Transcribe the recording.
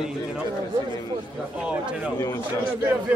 You know? Out, you know.